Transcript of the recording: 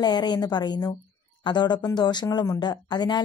ഏറെയെന്ന് പറയുന്നു. അതോടൊപ്പം ദോഷങ്ങളുമുണ്ട്. അതിനാൽ.